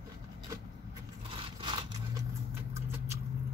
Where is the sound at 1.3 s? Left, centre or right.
Centre.